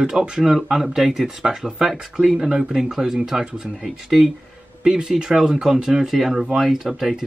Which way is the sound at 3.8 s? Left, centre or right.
Centre.